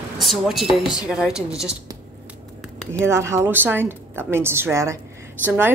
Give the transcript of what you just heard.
So what you do is take it out and you hear that hollow sound? That means it's ready. So now.